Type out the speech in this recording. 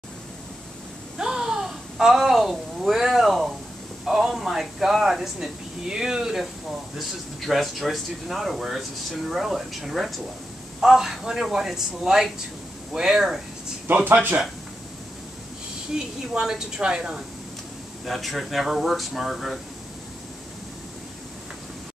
Oh, Will. Oh my God, isn't it beautiful? This is the dress Joyce DiDonato wears as Cinderella in Cenerentola. Oh, I wonder what it's like to wear it. Don't touch that! He wanted to try it on. That trick never works, Margaret.